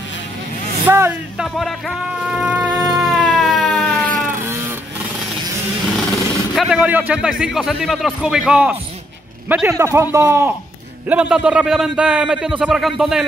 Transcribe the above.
Salta por acá. Categoría 85 centímetros cúbicos. Metiendo a fondo. Levantando rápidamente. Metiéndose por acá Antonella.